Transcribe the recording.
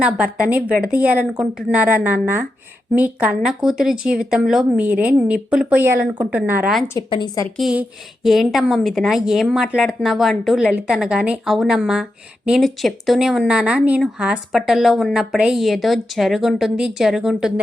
నా భర్తని విడదీయాలనుకుంటున్నారా నాన్న? మీ కన్న కూతురి జీవితంలో మీరే నిప్పులు పోయాలనుకుంటున్నారా అని చెప్పనేసరికి, ఏంటమ్మా మిథున ఏం మాట్లాడుతున్నావు అంటూ లలిత అనగానే, అవునమ్మా నేను చెప్తూనే ఉన్నానా, నేను హాస్పిటల్లో ఉన్నప్పుడే ఏదో జరుగుంటుంది.